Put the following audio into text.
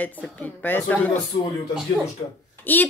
Яйца пить. Поэтому... Особенно солью, там дедушка. И